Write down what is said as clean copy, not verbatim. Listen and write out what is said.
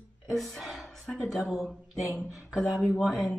It's like a double thing because I be wanting.